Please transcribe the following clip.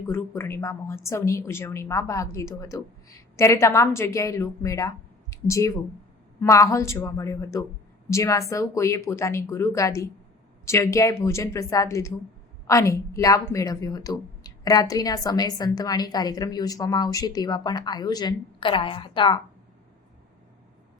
ગુરુ પૂર્ણિમા મહોત્સવની ઉજવણીમાં ભાગ લીધો હતો. ત્યારે તમામ જગ્યાએ લોકમેળા જેવો માહોલ જોવા મળ્યો હતો, જેમાં સૌ કોઈએ પોતાની ગુરુ ગાદી જગ્યાએ ભોજન પ્રસાદ લીધો અને લાભ મેળવ્યો હતો. રાત્રિના સમયે સંતવાણી કાર્યક્રમ યોજવામાં આવશે તેવા પણ આયોજન કરાયા હતા.